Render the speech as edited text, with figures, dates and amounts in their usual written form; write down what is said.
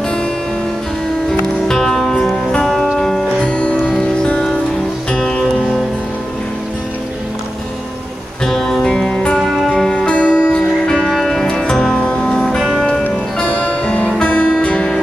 (no speech)